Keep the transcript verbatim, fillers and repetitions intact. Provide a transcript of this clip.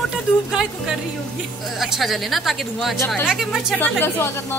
मोटा धूप गाय को कर रही होगी। अच्छा जले ना ताकि धुआं अच्छा आए। ताकि मच्छर ना लगे। स्वागत ना।